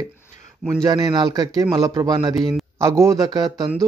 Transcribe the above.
ಮುಂಜಾನೆ 4ಕ್ಕೆ ಮಲಪ್ರಭಾ ನದಿಯಿಂದ ಅಗೋದಕ ತಂದು.